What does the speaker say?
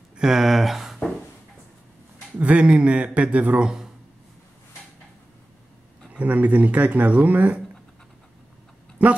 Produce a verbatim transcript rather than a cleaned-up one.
Ε, δεν είναι πέντε ευρώ. Ένα μηδενικάκι να δούμε. Να.